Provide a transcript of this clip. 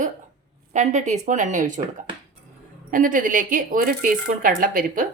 2 teaspoon എണ്ണ ഒഴിച്ചു കൊടുക്കാം. എന്നിട്ട് ഇതിലേക്ക് 1 ടീസ്പൂൺ കടലപ്പരിപ്പ്,